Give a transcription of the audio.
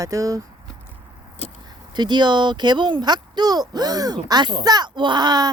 드디어 개봉 박두. 아싸! 와.